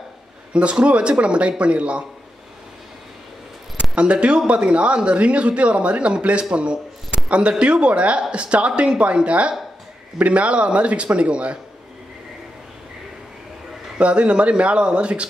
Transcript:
இந்த ஸ்க்ரூ வச்சு இப்போ நம்ம டைட் பண்ணிடலாம். அந்த டியூப் பார்த்தீங்கன்னா அந்த ரிங்கை சுற்றி வர மாதிரி நம்ம ப்ளேஸ் பண்ணணும். அந்த டியூபோட ஸ்டார்டிங் பாயிண்ட்டை இப்படி மேலே வர மாதிரி ஃபிக்ஸ் பண்ணிக்கோங்க. அதாவது இந்த மாதிரி மேலே வர மாதிரி ஃபிக்ஸ்.